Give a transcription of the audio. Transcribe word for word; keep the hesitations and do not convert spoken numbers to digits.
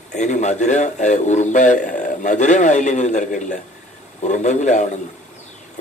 ഇനി മധുര ഉറുമ്പ മധുരമായില്ലെങ്കിലും തിരക്കില്ല, ഉറുമ്പെങ്കിലാവണമെന്ന്.